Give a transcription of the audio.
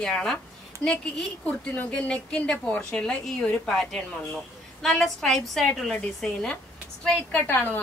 ആണ്. നെക്ക് ഈ കുർത്തി നോക്കിയാൽ നെക്കിന്റെ പോർഷനിൽ ഈ ഒരു പാറ്റേൺ വന്നു. നല്ല സ്ട്രൈപ്സ് ആയിട്ടുള്ള ഡിസൈന്, സ്ട്രൈറ്റ് കട്ടാണ്.